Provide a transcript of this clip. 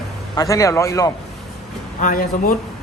ช่างเรียบลองอีกรอบ อย่างสมมุติ